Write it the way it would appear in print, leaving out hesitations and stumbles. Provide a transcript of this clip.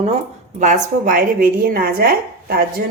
কোনো বাষ্প বাইরে বেরিয়ে না যায় তার জন্য।